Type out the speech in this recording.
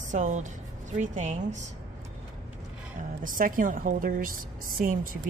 Sold 3 things. The succulent holders seem to be